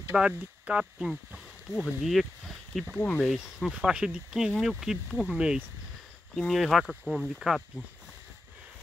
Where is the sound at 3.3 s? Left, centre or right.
Centre.